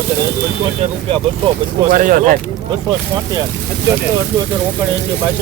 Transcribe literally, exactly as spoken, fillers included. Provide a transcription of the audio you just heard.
પંચોતેર રૂપિયા, બસો પંચોતેર, બસો છોતેર, અઠ્યોતેર, ઓગણએંસી, બાસી.